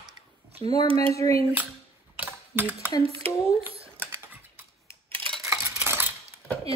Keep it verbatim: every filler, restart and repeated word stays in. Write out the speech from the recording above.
Some more measuring utensils.